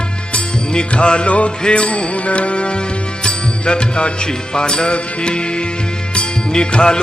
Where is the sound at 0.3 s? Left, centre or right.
Left.